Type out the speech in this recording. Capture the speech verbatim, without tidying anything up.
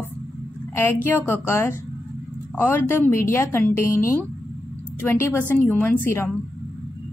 Egg yolk agar or the media containing twenty percent human serum.